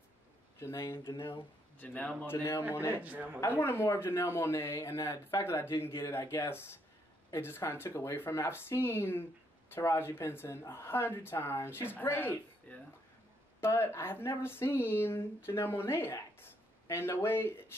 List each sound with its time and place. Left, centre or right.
0.6 s speech: left
1.8 s a man's voice: left
2.2 s speech: left
3.0 s a man's voice: right
3.4 s a man's voice: left
13.6 s speech: left